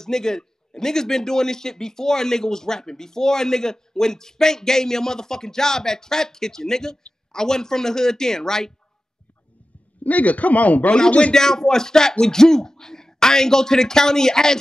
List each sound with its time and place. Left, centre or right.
0.0 s a man's voice: centre
10.0 s a man's voice: left
11.3 s a man's voice: centre